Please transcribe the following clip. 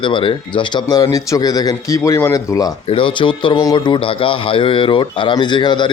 পারে। জাস্ট আপনারা নিজ চোখে দেখেন কি পরিমাণে ধুলা। এটা হচ্ছে Uttarbanga two Dhaka highway road. আর আমি যেখানে দাঁড়িয়ে